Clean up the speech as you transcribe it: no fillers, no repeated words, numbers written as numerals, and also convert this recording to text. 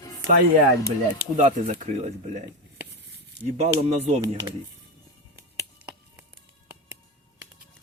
Стоять, блядь, куда ты закрылась, блядь? Ебалом назовні гори.